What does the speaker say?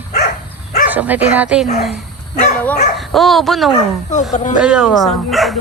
Sungkitin natin. Dalawa. Oo, buno. Oh, parang Dalawa. Saging pa.